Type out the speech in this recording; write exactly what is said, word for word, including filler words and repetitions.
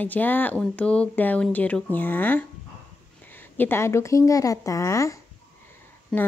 Aja untuk daun jeruknya. Kita aduk hingga rata. Nah,